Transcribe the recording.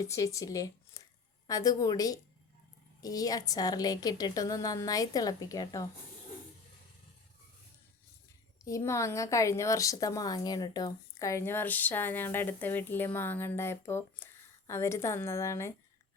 വെച്ചില്ലേ, അതുകൂടി ഈ അച്ചാറിലേക്ക് ഇട്ടിട്ടൊന്ന് നന്നായി തിളപ്പിക്കാം കേട്ടോ. ഈ മാങ്ങ കഴിഞ്ഞ വർഷത്തെ മാങ്ങയാണ് കേട്ടോ. കഴിഞ്ഞ വർഷം ഞങ്ങളുടെ അടുത്ത വീട്ടിൽ മാങ്ങ ഉണ്ടായപ്പോൾ അവർ തന്നതാണ്.